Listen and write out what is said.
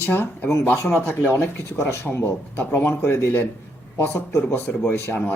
ইচ্ছা এবং বাসনা থাকলে অনেক কিছু করা সম্ভব, তা প্রমাণ করে দিলেন ৭৫ বছর বয়সী আনোয়ার।